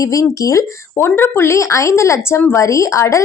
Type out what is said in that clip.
பிரிவின் கீழ் 1.5 லட்சம் வரை அடல்.